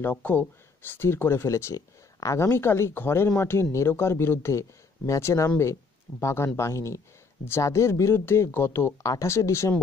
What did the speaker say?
লক্ষ্য স্থির করে ফেলেছে। আগামীকালই ঘরের মাঠে নেরোকার বিরুদ্ধে ম্যাচে নামবে বাগান বাহিনী, যাদের বিরুদ্ধে গত 28শে ডিসেম্বর।